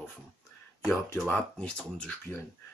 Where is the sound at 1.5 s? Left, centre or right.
Centre.